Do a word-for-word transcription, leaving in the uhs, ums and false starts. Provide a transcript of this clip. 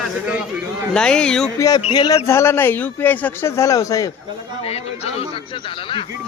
नाही, U P I फेलच झाला नाही, U P I success झाला हो साहेब. सक्सेस झाला ना.